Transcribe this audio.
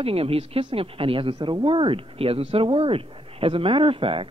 Hugging him, he's kissing him, and he hasn't said a word. He hasn't said a word. As a matter of fact,